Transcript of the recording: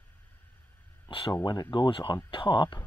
So when it goes on top,